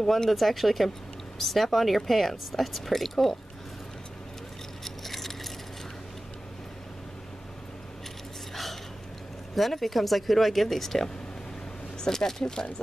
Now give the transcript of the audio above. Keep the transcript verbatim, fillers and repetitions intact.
One that's actually can snap onto your pants. That's pretty cool. Then it becomes like, who do I give these to? So I've got two friends.